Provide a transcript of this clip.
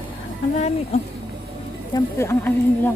Ang dami, oh. Yan pala ang ano nila.